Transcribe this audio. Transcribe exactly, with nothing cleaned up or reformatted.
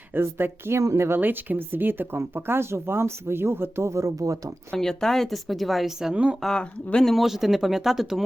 З таким невеличким звітиком покажу вам свою готову роботу. Пам'ятаєте, сподіваюся, ну а ви не можете не пам'ятати, тому